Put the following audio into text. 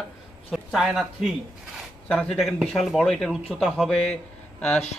China 3, China 3 দেখেন বিশাল বড়, এটার উচ্চতা হবে।